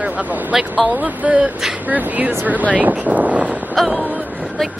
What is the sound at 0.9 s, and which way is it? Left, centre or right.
Speech, right.